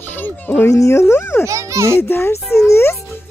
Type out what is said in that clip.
Oynayalım mı? Evet. Ne dersiniz?